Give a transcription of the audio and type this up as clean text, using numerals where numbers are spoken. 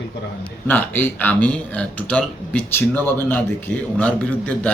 করা হয়নি। না, এই আমি টোটাল বিচ্ছিন্নভাবে না দেখে ওনার বিরুদ্ধে।